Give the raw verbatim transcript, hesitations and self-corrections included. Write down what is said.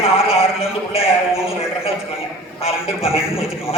ஆறு ஆறுல இருந்து உள்ள ஒன்று ரெண்டு ரெண்டா வச்சுக்கோங்க. ஆறு ரெண்டு பன்னெண்டுன்னு வச்சுக்கோங்க.